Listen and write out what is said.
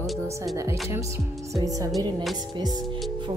Those are the items. So it's a very nice space. From